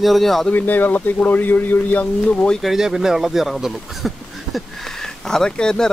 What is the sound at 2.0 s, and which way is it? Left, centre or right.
Speech, left.